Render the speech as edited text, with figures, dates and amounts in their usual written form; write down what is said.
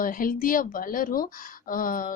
ஹெல்த்தியாக வளரும்.